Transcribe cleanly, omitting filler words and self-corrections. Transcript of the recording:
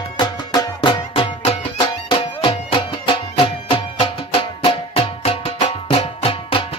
(no speech)